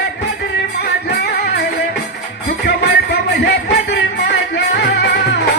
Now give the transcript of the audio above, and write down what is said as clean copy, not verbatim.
पदरी माझ्या, सुख वैभव हे पदरी माझ्या.